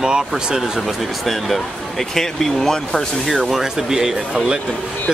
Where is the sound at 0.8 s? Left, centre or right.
Centre.